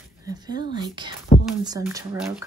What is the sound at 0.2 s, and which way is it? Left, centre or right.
Speech, centre.